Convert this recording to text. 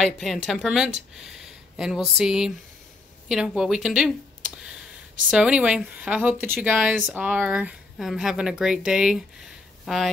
And temperament, and we'll see, you know, what we can do. So anyway, I hope that you guys are having a great day. I